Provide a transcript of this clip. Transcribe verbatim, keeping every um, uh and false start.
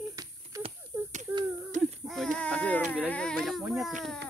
Banyak, pasti orang bilangnya banyak monyet.